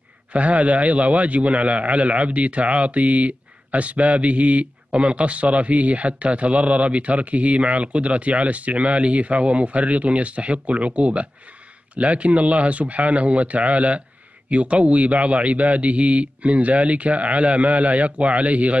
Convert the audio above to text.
فهذا أيضا واجب على العبد تعاطي أسبابه، ومن قصر فيه حتى تضرر بتركه مع القدرة على استعماله فهو مفرط يستحق العقوبة. لكن الله سبحانه وتعالى يقوي بعض عباده من ذلك على ما لا يقوى عليه.